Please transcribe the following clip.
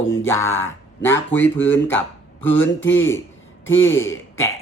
งยานะคุยพื้นกับพื้นที่ที่แกะ